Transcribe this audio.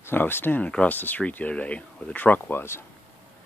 So I was standing across the street the other day where the truck was.